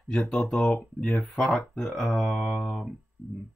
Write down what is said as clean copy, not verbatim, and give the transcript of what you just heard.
Že toto je fakt.